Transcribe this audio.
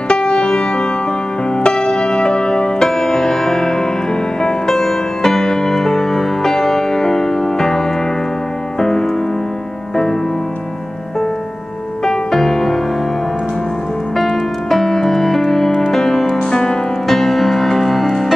(no speech)